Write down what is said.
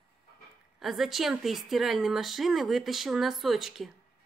А зачем ты из стиральной машины вытащил носочки?